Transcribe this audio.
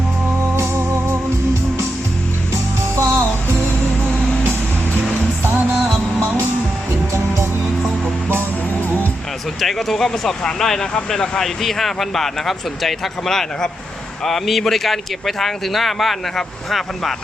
น เฝ้าเตือน ทิมสาน้ำเมาเป็นจังใดเขาก็บ่รู้ สนใจก็โทรเข้ามาสอบถามได้นะครับ ในราคาอยู่ที่ 5,000 บาทนะครับ สนใจทักเข้ามาได้นะครับ มีบริการเก็บไปทางถึงหน้าบ้านนะครับ 5,000 บาท